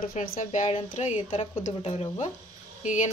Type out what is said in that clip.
Friends, ಬ್ಯಾಳೆ ಅಂತ ಈ ಥರ ಕುದ್ದು ಬಿಟ್ಟವ್ರಿ ಅವು. ಈಗೇನು.